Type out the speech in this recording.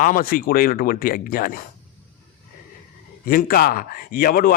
తామసికుడైనటువంటి అజ్ఞాని. ఇంకా ఎవడు?